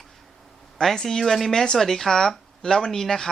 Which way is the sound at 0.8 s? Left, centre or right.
Centre.